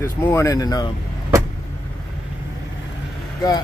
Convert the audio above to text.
This morning and got